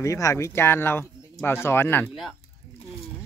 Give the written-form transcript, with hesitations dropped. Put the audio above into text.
วิพากษ์วิจารณ์เรา บ่าวสอนนั่น แล้ว